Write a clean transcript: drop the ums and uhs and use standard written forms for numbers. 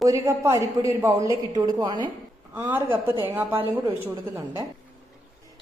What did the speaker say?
1 cup അരിപ്പൊടി ഒരു ബൗളിലേക്ക് ഇട്ട് കൊടുക്കുവാണ്. 6 കപ്പ് തേങ്ങാപ്പാലും കൂടി ഒഴിച്ചു കൊടുക്കുന്നുണ്ട്.